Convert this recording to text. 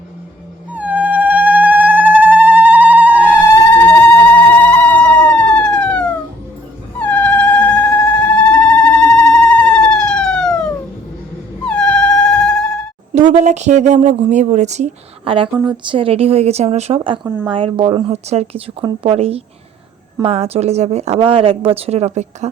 দুপুরবেলা খেয়ে দিয়ে আমরা ঘুমিয়ে পড়েছি। আর এখন হচ্ছে রেডি হয়ে গেছি আমরা সব। এখন মায়ের বরণ হচ্ছে, আর কিছুক্ষণ পরেই মা চলে যাবে, আবার এক বছরের অপেক্ষা।